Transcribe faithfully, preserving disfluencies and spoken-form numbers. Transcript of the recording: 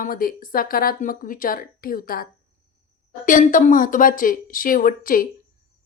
मध्ये सकारात्मक विचार ठेवतात. अत्यंत महत्त्वाचे शेवटचे.